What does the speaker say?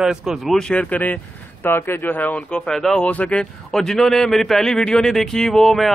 इसको ज़रूर शेयर करें ताकि जो है उनको फ़ायदा हो सके। और जिन्होंने मेरी पहली वीडियो नहीं देखी वो मैं।